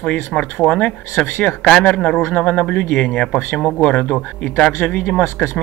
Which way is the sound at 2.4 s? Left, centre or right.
Centre.